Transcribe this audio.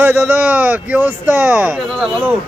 দাদা, কি অবস্থা? দাদা ভালো।